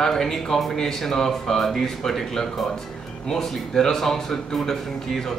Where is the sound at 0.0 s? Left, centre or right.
Centre.